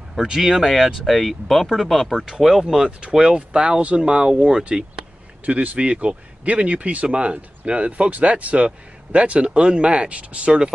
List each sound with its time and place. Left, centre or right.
0.1 s speech: centre
2.1 s speech: centre
5.4 s speech: right